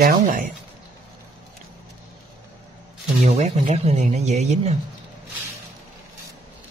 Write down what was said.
Ráo lại. Mình vừa quét mình rắc lên liền nó dễ dính hơn.